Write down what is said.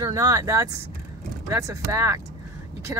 Or not, that's a fact. You cannot.